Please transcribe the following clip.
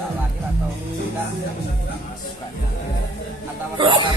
Lahir atau sudah atau.